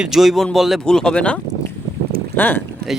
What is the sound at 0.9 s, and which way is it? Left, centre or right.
Speech, centre.